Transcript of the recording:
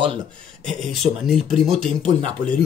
E insomma, nel primo tempo il Napoli è